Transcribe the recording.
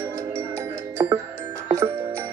(no speech)